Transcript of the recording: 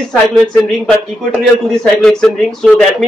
Cyclohexane ring but equatorial to the cyclohexane ring. So that means